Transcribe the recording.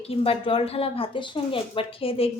কিংবা জল ঢালা ভাতের সঙ্গে একবার খেয়ে দেখবেন।